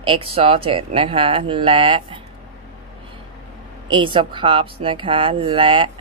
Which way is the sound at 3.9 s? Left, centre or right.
Centre.